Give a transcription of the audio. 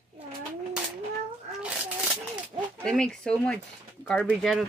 They make so much garbage out of